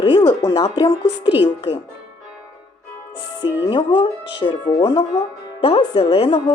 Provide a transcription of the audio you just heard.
У напрямку стрілки синього, червоного та зеленого.